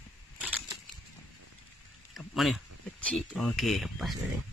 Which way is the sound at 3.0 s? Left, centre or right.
Centre.